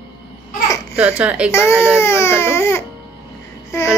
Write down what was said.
तो अच्छा एक बार हेलो एवरीवन कर लो।